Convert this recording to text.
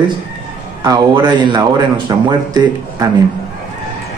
ahora y en la hora de nuestra muerte. Amén.